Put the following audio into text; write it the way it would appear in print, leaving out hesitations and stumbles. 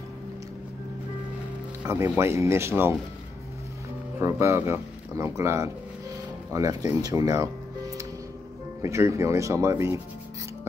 I've been waiting this long for a burger, and I'm glad I left it until now. To be truthfully honest, I might be